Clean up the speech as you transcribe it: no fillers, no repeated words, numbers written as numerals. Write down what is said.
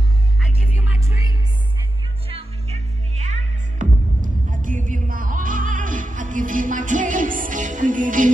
I give you my dreams, and you tell me it's the end. I give you my heart, I give you my dreams, I'm giving.